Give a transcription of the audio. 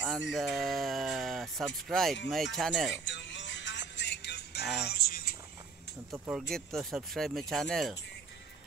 And subscribe my channel. Don't forget to subscribe my channel.